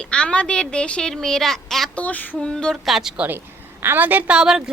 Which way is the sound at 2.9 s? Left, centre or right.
Centre.